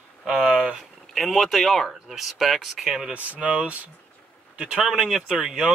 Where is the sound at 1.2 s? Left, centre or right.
Centre.